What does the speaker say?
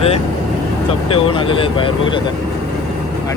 चपटे होऊन आलेले आहेत बाहेर, बघू शकता. आणि.